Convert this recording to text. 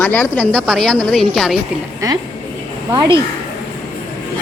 മലയാളത്തിൽ എന്താ പറയാന്നുള്ളത് എനിക്കറിയത്തില്ല. വാടി.